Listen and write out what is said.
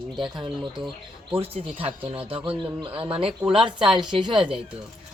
দেখানোর মতো পরিস্থিতি থাকতো না। তখন মানে কুলার চাল শেষ হয়ে যাইতো।